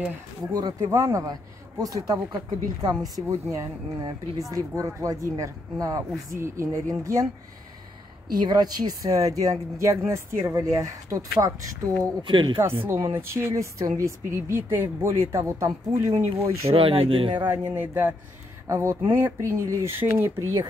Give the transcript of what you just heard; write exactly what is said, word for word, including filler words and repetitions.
В город Иваново. После того, как кобелька мы сегодня привезли в город Владимир на УЗИ и на рентген, и врачи диагностировали тот факт, что у кобелька сломана челюсть, он весь перебитый, более того, там пули у него еще раненые, найдены, раненые, да. Вот, мы приняли решение приехать.